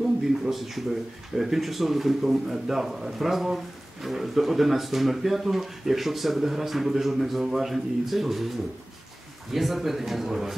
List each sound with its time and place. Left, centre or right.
0.2 s a man's voice: centre
9.5 s a man's voice: centre